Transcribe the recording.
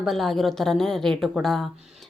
ಆಗಿರೋ ಥರನೇ ರೇಟು ಕೂಡ.